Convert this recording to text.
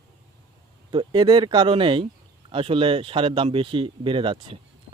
তো এদের কারণেই আসলে সারের দাম বেশি বেড়ে যাচ্ছে।